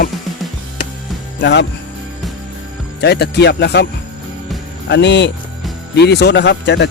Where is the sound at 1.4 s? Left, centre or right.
Left.